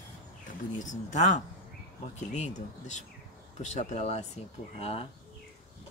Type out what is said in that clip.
Tá bonito, não tá? Ó, que lindo. Deixa eu puxar pra lá assim, empurrar.